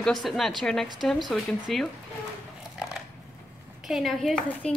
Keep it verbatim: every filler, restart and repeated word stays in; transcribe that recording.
Go sit in that chair next to him so we can see you. Okay, now here's the thing.